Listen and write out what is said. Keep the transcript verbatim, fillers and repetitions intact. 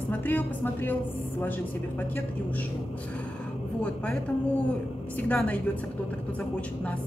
Посмотрел, посмотрел, сложил себе в пакет и ушел. Вот, поэтому всегда найдется кто-то, кто захочет нас.